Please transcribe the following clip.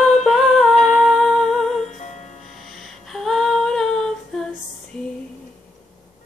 Above, out of the sea.